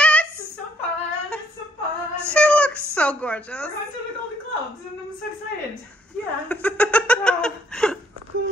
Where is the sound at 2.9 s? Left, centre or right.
Centre.